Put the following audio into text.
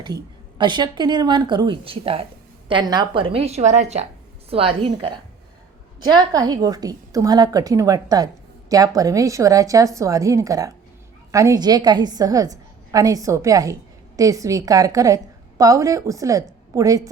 अशक्य निर्माण करू इच्छितात त्यांना परमेश्वराच्या स्वाधीन करा. ज्या काही गोष्टी तुम्हाला कठीण वाटतात त्या परमेश्वराच्या स्वाधीन करा आणि जे काही सहज आणि सोपे आहे ते स्वीकार करत पावले उचलत पुढे.